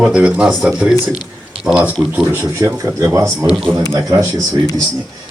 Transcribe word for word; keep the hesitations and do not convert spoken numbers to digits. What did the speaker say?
дев'ятнадцята тридцять, Палац культури Шевченка. Для вас ми виконуємо найкращі свої пісні.